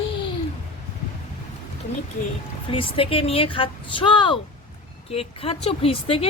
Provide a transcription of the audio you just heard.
তুমি cake fridge থেকে নিয়ে খাচ্ছ? কেক খাচ্ছ ফ্রিজ থেকে?